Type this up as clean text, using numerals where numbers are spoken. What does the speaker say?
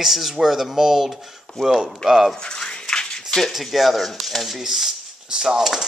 This is where the mold will fit together and be solid.